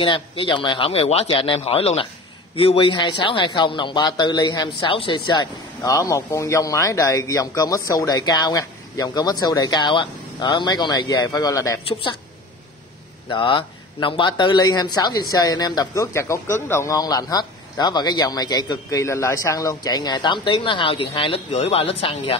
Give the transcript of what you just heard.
Anh em, cái dòng này hổm ngày quá trời anh em hỏi luôn nè. Ryobi 2620 nòng 34 ly 26cc. Đó, một con dòng máy đề dòng Komatsu đề cao nha, dòng Komatsu đề cao á. Đó, mấy con này về phải gọi là đẹp xuất sắc. Đó, nòng 34 ly 26cc anh em tập cước chặt có cứng đồ ngon lành hết. Đó, và cái dòng này chạy cực kỳ là lợi xăng luôn, chạy ngày 8 tiếng nó hao chừng 2,5 lít 3 lít xăng vậy.